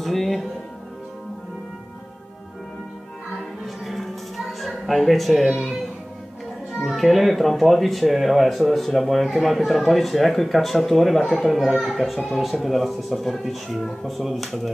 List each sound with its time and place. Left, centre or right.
0.0 s music: centre
3.6 s music: centre
6.9 s speech: centre